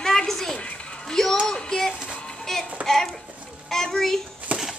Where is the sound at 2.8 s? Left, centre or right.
Centre.